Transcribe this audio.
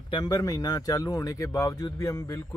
सितंबर महीना चालू होने के बावजूद भी हम बिल्कुल।